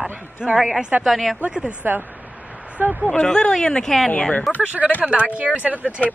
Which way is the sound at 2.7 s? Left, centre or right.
Right.